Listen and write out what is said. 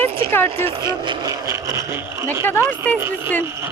Ses çıkartıyorsun. Ne kadar seslisin.